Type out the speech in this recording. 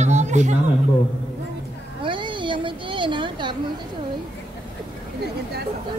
ดื่มน้ำหน่อยน้องโบ เฮ้ย ยังไม่จี้นะจับมือเฉยๆ